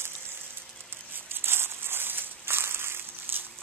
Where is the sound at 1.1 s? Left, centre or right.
Right.